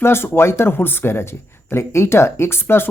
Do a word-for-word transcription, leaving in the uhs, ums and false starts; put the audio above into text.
Plus Y তার whole square আছে। তাহলে এইটা এক্স প্লাস।